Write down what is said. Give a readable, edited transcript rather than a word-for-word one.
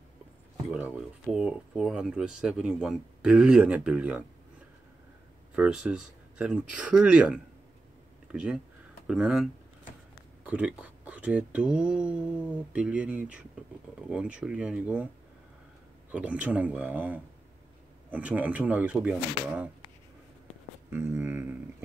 이거라고요. 4 471 billion이야, billion versus 7 trillion. 그지? 그러면은 그래도 billion이 1 trillion이고 그거 엄청난 거야. 엄청나게 소비하는 거야.